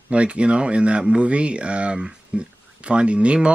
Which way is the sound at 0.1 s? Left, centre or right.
Right.